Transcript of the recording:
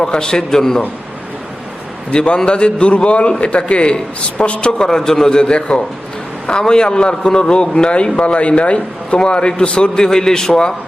প্রকাশের জন্য, যে বান্দা যে দুর্বল এটাকে স্পষ্ট করার জন্য, যে দেখো আমি আল্লাহর কোনো রোগ নাই, বালাই নাই, তোমার একটু সর্দি হইলে শোয়া।